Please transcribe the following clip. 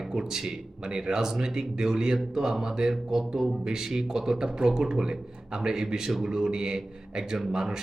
করছি, মানে রাজনৈতিক দেউলিয়াত্ব আমাদের কত বেশি, কতটা প্রকট হলে আমরা এই বিষয়গুলো নিয়ে একজন মানুষ।